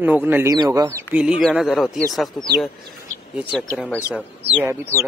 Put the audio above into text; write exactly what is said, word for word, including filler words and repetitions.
नोक नली में होगा। पीली जो है ना ज़रा होती है, सख्त होती है। ये चेक करें भाई साहब, ये है भी थोड़ा।